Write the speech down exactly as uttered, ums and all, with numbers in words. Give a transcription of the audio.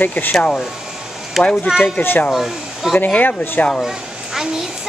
Take a shower. Why would you take a shower? You're gonna have a shower. I need